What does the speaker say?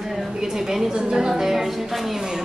이게 제 매니저님들, 실장님이.